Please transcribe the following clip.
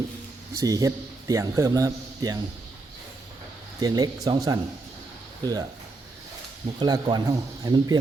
สิเฮ็ดเตียงเพิ่มนะครับ เตียงเหล็กสองชั้น เพื่อบุคลากรเฮาให้มันเพียง